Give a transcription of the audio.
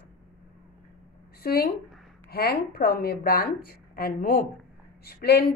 Swing, hang from a branch and move. Splendid.